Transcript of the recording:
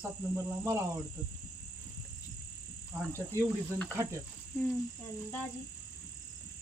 7 नंबरला मला आवडतं. आमच्यात एवढी जण खात्यात. आणि दाजी.